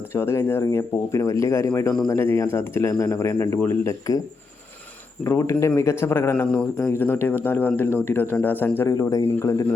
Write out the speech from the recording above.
അത് കഴിഞ്ഞിറങ്ങിയ പോപ്പിന് വലിയ കാര്യമായിട്ടൊന്നും തന്നെ ചെയ്യാൻ സാധിച്ചില്ല എന്ന് തന്നെ പറയാം. 2 ബോളിൽ ഡക്ക്. റൂട്ടിന്റെ മികച്ച പ്രകടനം, 224 പന്തിൽ 122, ആ സെഞ്ചുറിയിലൂടെ ഇംഗ്ലണ്ടിന്.